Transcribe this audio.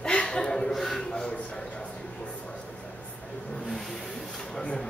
Oh yeah, I always start about 2:44 because.